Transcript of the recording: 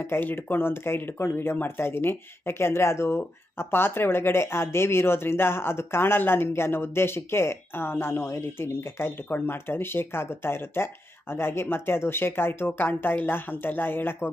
ಕೈಲಿ ಹಿಡ್ಕೊಂಡು, ಒಂದು ಕೈಲಿ ಹಿಡ್ಕೊಂಡು ವೀಡಿಯೋ ಮಾಡ್ತಾಯಿದ್ದೀನಿ. ಯಾಕೆ ಅಂದರೆ ಅದು ಆ ಪಾತ್ರೆ ಒಳಗಡೆ ಆ ದೇವಿ ಇರೋದ್ರಿಂದ ಅದು ಕಾಣಲ್ಲ ನಿಮಗೆ ಅನ್ನೋ ಉದ್ದೇಶಕ್ಕೆ ನಾನು ಈ ರೀತಿ ನಿಮಗೆ ಕೈಲಿ ಹಿಡ್ಕೊಂಡು ಮಾಡ್ತಾಯಿದ್ದೀನಿ. ಶೇಕ್ ಆಗುತ್ತಾ ಇರುತ್ತೆ. ಹಾಗಾಗಿ ಮತ್ತೆ ಅದು ಶೇಕ್ ಆಯಿತು, ಕಾಣ್ತಾ ಇಲ್ಲ ಅಂತೆಲ್ಲ ಹೇಳಕ್ಕೆ.